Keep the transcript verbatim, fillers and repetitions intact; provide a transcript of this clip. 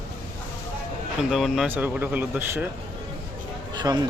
সুন্দরবন নয় ছয় পটুয়াখালীর উদ্দেশ্যে সন্ধ্যা।